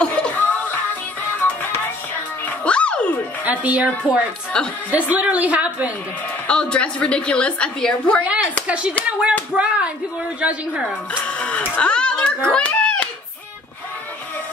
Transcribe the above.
Woo! At the airport. Oh. This literally happened. Oh, dress ridiculous at the airport? Yes, because she didn't wear a bra and people were judging her. Ah, they're queens!